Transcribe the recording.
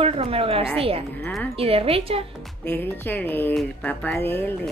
Romero García. Ajá. ¿Y de Richard? De Richard, el papá de él,